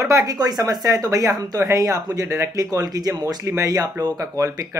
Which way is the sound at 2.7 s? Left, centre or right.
Right.